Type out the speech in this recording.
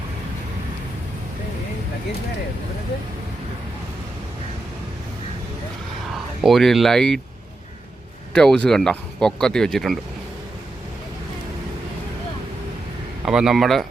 ഒരു light house കണ്ട പൊക്കത്തി വെച്ചിട്ടുണ്ട്. അപ്പം നമ്മുടെ